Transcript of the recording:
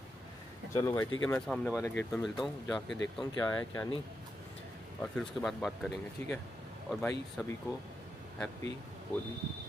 चलो भाई ठीक है, मैं सामने वाले गेट पे मिलता हूँ, जाके देखता हूँ क्या है क्या नहीं, और फिर उसके बाद बात करेंगे, ठीक है। और भाई सभी को हैप्पी होली।